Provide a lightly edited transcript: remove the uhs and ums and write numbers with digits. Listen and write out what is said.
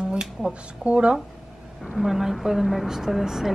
Muy oscuro. Bueno, ahí pueden ver ustedes el